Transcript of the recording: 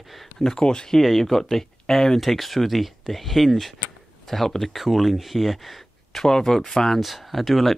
And of course here you've got the air intakes through the hinge to help with the cooling here. 12 volt fans. I do like